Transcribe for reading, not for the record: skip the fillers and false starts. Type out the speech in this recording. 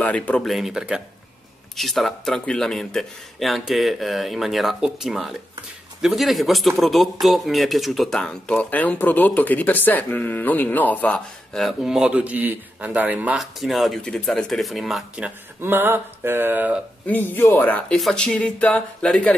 Problemi, perché ci starà tranquillamente e anche in maniera ottimale. Devo dire che questo prodotto mi è piaciuto tanto, è un prodotto che di per sé non innova un modo di andare in macchina, di utilizzare il telefono in macchina, ma migliora e facilita la ricarica.